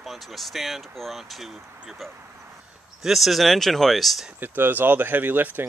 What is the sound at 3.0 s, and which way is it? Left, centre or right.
Speech, centre.